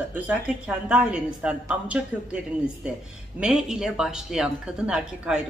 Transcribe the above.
Özellikle kendi ailenizden, amca köklerinizde M ile başlayan kadın erkek ayrımı.